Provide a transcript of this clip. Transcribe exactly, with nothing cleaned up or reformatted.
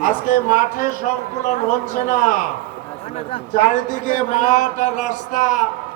আজকে মাঠে সংকুলন হচ্ছে না, চারিদিকে মাঠ আর রাস্তা।